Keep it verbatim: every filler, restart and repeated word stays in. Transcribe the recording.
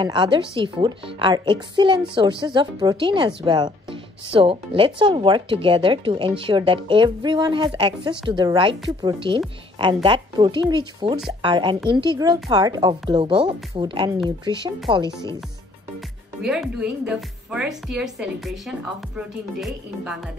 And other seafood are excellent sources of protein as well. So let's all work together to ensure that everyone has access to the right to protein and that protein-rich foods are an integral part of global food and nutrition policies. We are doing the first year celebration of Protein Day in Bangladesh.